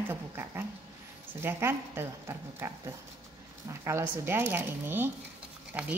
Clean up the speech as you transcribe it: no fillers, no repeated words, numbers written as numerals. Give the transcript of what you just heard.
Kebuka kan? Sudah kan? Tuh, terbuka tuh. Nah, kalau sudah yang ini tadi.